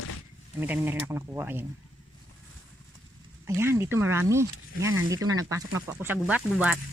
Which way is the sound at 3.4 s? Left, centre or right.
Centre.